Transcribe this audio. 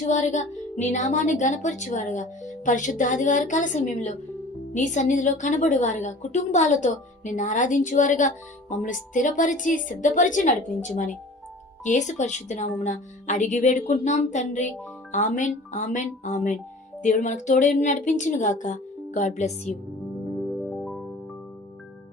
వారుగా, నీ నామాన్ని గనపరచువారుగా, పరిశుద్ధ ఆదివారకాల సమయంలో నీ సన్నిధిలో కనబడువారుగా, కుటుంబాలతో నిన్ను ఆరాధించువారుగా మమ్మల్ని స్థిరపరిచి సిద్ధపరిచి నడిపించుమని యేసు పరిశుద్ధ నామమున అడిగి వేడుకుంటున్నాం తండ్రి. Amen, amen, amen. దేవుడు మనకు తోడే నడిపించును గాక. God bless you.